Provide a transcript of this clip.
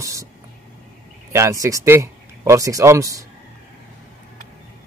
Yan, 60 or 6 ohms.